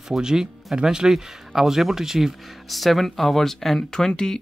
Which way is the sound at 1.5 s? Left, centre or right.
Centre.